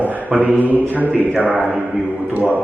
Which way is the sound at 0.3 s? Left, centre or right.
Centre.